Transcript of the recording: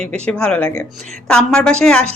বেশি ভালো লাগে। তো আম্মার বাসায় আসলে।